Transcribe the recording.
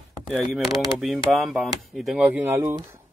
Y aquí me pongo pim pam pam. Y tengo aquí una luz.